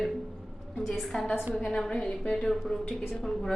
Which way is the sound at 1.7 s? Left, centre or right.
Centre.